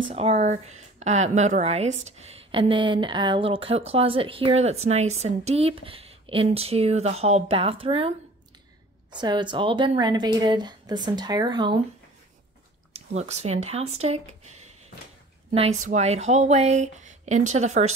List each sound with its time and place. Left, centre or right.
0.1 s speech: right
9.2 s speech: centre
12.9 s speech: right
15.9 s speech: right